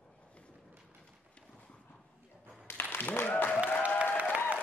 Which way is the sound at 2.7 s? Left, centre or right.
Left.